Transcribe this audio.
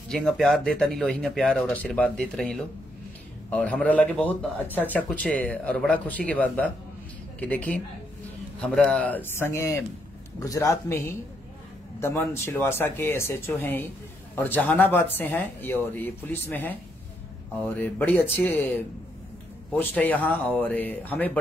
जिंगा प्यार देता नहीं लो, हिंगा प्यार और आशीर्वाद देत रही लो। और हमरा लगे बहुत अच्छा अच्छा कुछ है और बड़ा खुशी के बात बा कि देखी हमरा संगे गुजरात में ही दमन सिलवासा के SHO हैं ही और जहानाबाद से हैं ये और ये पुलिस में हैं और बड़ी अच्छी पोस्ट है यहाँ और हमें।